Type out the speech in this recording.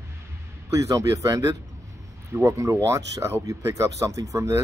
Please don't be offended. You're welcome to watch. I hope you pick up something from this.